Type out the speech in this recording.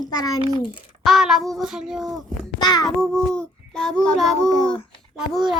빠라니. 아, 라부부 살려. 라부부, 라부, 라부, 라부.